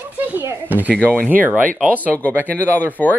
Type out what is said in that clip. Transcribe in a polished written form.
Into here. And you could go in here, right? Also, go back into the other fort.